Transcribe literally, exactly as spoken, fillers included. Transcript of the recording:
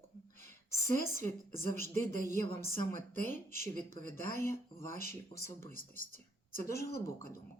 Всесвіт завжди дає вам саме те, що відповідає вашій особистості. Це дуже глибока думка.